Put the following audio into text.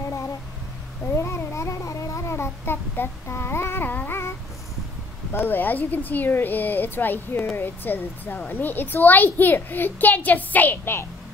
By the way, as you can see here, it's right here. It says it's down. I mean, it's right here. Can't just say it, man.